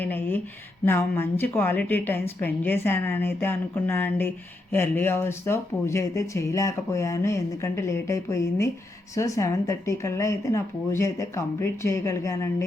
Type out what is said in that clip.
అయ్యి నా మంచి quality time spend చేశానని అయితే అనుకున్నా అండి. ఎర్లీ అవర్స్తో పూజ అయితే చేయలేకపోయాను, ఎందుకంటే లేట్ అయిపోయింది. సో 7:30 కల్లా అయితే నా పూజ అయితే కంప్లీట్ చేయగలిగానండి.